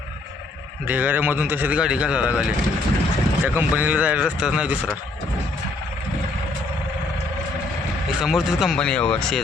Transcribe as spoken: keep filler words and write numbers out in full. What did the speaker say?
ढेगाऱ्यामधून तसेच गाडी घालायला लागली. त्या कंपनीला जायला रस्ताच नाही दुसरा. ही समोरचीच कंपनी आहे बघा. शे.